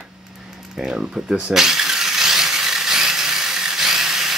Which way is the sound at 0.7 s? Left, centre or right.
Centre.